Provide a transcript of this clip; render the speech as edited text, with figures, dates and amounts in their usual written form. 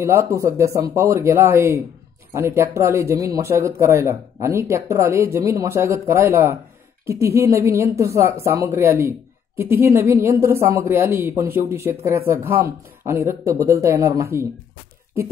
तो सध्या संपावर गेला आहे. आणि ट्रॅक्टर आले जमीन मशागत करायला, आणि ट्रॅक्टर आले जमीन मशागत करायला. कितीही नवीन यंत्र सामग्री आली, कितीही नवीन यंत्र सामग्री आली, पण शेवटी शेतकऱ्याचा घाम आणि रक्त बदलता येणार नाही.